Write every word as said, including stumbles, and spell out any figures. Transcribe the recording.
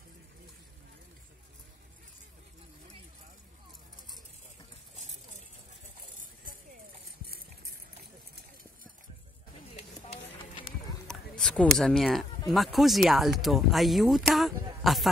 Scusami, eh, ma così alto aiuta a fare